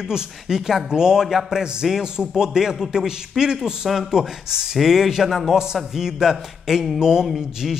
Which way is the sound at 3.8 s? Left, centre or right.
Centre.